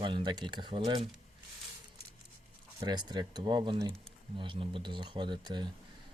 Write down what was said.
Буквально декілька хвилин. Пристрій активований, можна буде заходити.